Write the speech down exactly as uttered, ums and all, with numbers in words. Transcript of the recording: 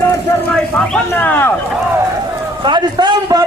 సర్వాయి పాపన్న సాధిస్తాం.